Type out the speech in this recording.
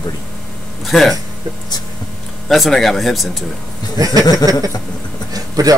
Yeah. That's when I got my hips into it. But